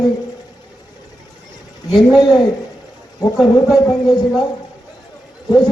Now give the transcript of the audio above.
MLA ఒక్క రూపాయి పని చేసిందా?